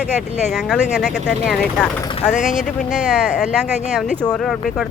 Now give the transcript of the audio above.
കേട്ടില്ലേ, ഞങ്ങൾ ഇങ്ങനെയൊക്കെ തന്നെയാണ് കേട്ടോ. അത് കഴിഞ്ഞിട്ട് പിന്നെ എല്ലാം കഴിഞ്ഞ് അവന് ചോറ് വിളമ്പി.